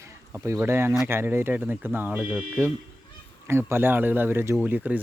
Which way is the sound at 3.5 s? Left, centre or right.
Right.